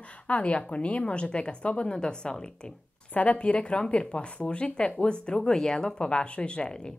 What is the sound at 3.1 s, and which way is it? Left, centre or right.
A woman's voice, left.